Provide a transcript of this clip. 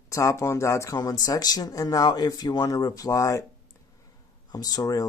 Tap on that comment section, and now if you want to reply, I'm sorry,